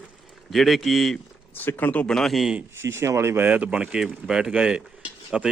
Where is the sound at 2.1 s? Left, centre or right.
Centre.